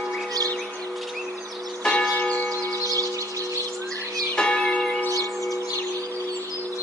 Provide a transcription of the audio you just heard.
(no speech)